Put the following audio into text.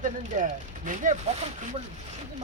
되는데 내년 보통 그물 치지.